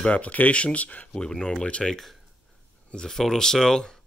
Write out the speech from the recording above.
Applications, we would normally take the photocell.